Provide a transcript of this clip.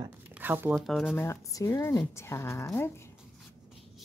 A couple of photo mats here and a tag.